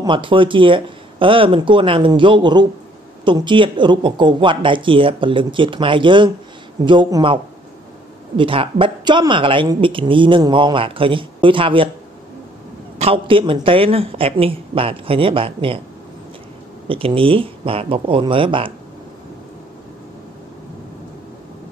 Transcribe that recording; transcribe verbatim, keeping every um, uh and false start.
មកធ្វើជាអឺមិនគួរណានឹងយករូបទង់ជាតិរូបអង្គរវត្តដែលជាព្រលឹងជាតិខ្មែរយើងយកមកដូចថាបិទចំអាកន្លែងប៊ីគីនីនឹងហ្មងបាទឃើញទេដូចថាវាថោកទាបមែនទេណាអេបនេះបាទឃើញទេបាទនេះប៊ីគីនីបាទបងប្អូនមើលបាទ។